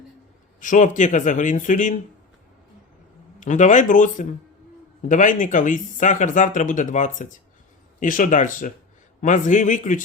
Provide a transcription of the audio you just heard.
Що аптека загорить? Інсулін? Ну давай бросим. Давай не колись. Сахар завтра буде 20. І що дальше? Мозги виключ.